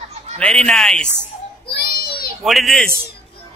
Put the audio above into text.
Very nice. What is this?